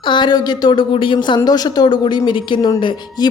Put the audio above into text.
ആരോഗ്യത്തോടു കൂടിയും സന്തോഷത്തോടു കൂടിയും ഇരിക്കുന്നുണ്ട്. ഈ